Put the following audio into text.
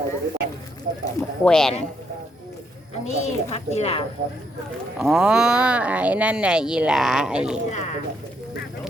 แขวน อันนี้ผักอีหร่า อ๋อ ไอ้นั่นน่ะอีหร่า ไอ้ อีหร่า